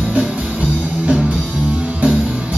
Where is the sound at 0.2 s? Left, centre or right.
Right.